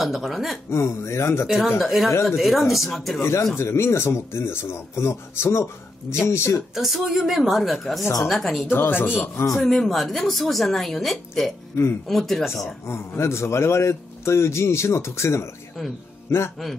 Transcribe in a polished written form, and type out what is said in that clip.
んだからね。うん、選んだっていうか、選んでしまってるわけじゃん。選んだっていうか、みんなそう思ってんだよ、その人種。だからそういう面もあるわけよ。私たちの中に、どこかに、そういう面もある。でもそうじゃないよねって思ってるわけじゃん。うん。だってそう、我々という人種の特性でもあるわけよ。な。